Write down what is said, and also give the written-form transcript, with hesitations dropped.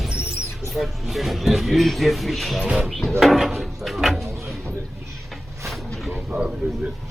170. 170. Sol tarafta 170.